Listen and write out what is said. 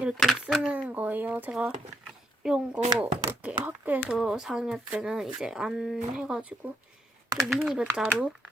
이렇게 쓰는 거예요. 제가 이런 거 이렇게 학교에서 4학년 때는 이제 안 해가지고 미니 빗자루.